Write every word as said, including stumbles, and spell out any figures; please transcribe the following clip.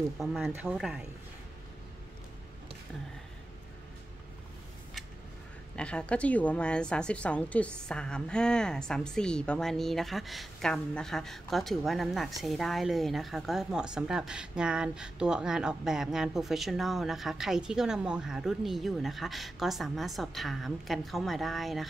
อยู่ประมาณเท่าไหร่ นะคะก็จะอยู่ประมาณ สามสิบสองจุดสามห้า สามสี่ ประมาณนี้นะคะกรัมนะคะก็ถือว่าน้ำหนักใช้ได้เลยนะคะก็เหมาะสำหรับงานตัวงานออกแบบงาน professional นะคะใครที่กำลังมองหารุ่นนี้อยู่นะคะก็สามารถสอบถามกันเข้ามาได้นะคะ